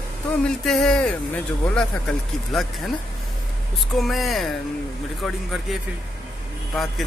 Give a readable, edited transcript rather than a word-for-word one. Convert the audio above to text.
तो मिलते हैं। मैं जो बोला था कल की व्लॉग है ना, उसको मैं रिकॉर्डिंग करके फिर बात के।